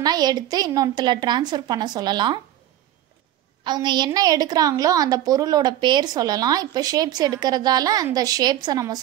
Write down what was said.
எடுத்து இன்னொன்றுல ட்ரான்ஸ்ஃபர் பண்ண சொல்லலாம். அவங்க என்ன எடுக்கிறாங்களோ அந்த பொருளோட பேர் சொல்லலாம். இப்போ ஷேப்ஸ் எடுக்கிறதால அந்த ஷேப்ஸை நம்ம.